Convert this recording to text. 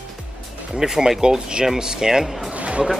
I'm here for my Gold's Gym scan. Okay.